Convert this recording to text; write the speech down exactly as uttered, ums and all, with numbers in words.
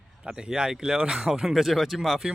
आता हे ऐकल्यावर औरंगजेबाची माफी.